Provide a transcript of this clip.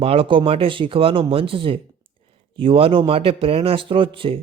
બાળકો માટે શીખવાનો મંચ છે, યુવાનો માટે પ્રેરણા સ્ત્રોત છે.